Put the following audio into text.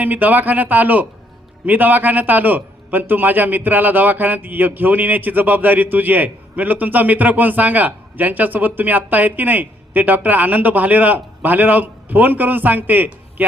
मी दवाखान्यात आलो, मी दवाखान्यात आलो, पण तू माझ्या मित्राला दवाखान्यात घेऊन येण्याची जबाबदारी तुझी आहे. म्हटलं, तुमचा मित्र कोण सांगा, ज्यांच्यासोबत तुम्ही आत्ता आहेत की नाही, ते डॉक्टर आनंद भालेराव फोन करून सांगते की.